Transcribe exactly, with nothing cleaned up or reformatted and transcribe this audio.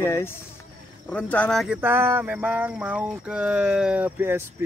Guys, rencana kita memang mau ke B S B.